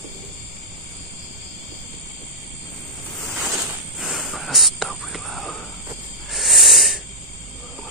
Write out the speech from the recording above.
Astagfirullah.